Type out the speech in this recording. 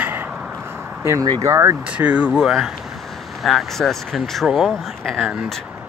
In regard to access control and